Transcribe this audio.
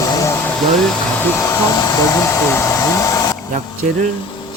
열 가득한 머금고에서는 약재를.